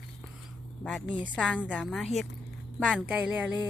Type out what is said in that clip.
บาดนี้ช่างก็มาเฮ็ดบ้านใกล้แล้วแล